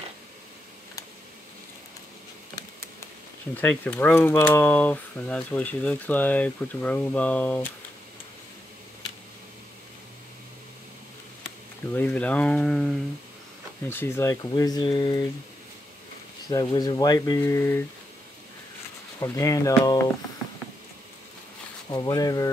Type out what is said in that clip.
You can take the robe off, and that's what she looks like with the robe off. You leave it on, and she's like a wizard. She's like Wizard Whitebeard or Gandalf or whatever.